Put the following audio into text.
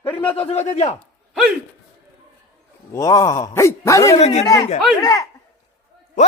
ಕರಿಮೆ ತೋರ್ಸ್ಕೊತಿದ್ಯಾ? ವಾ.